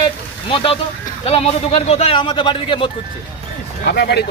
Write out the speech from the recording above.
মদ দাও তো, তাহলে মদের দোকান কোথায়? আমাদের বাড়ি থেকে মদ খুঁজছে। আপনার বাড়ি?